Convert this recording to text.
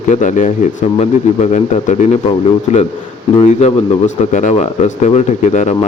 धोक्यात आले आहे. संबंधित विभागाने तातडीने पावले उचलत धुळीचा बंदोबस्त करावा. रस्त्यावर ठेकेदारा.